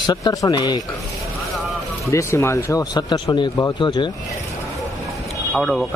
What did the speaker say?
1701 દેશી માલ છે, 1701 ભાવ થયો છે. આવડો.